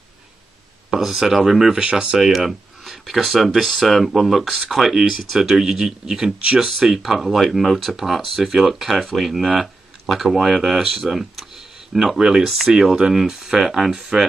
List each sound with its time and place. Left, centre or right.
0.9 s speech: centre
1.8 s speech: right
2.1 s speech: centre